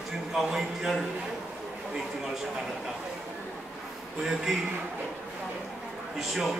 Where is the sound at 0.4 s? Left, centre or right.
Centre.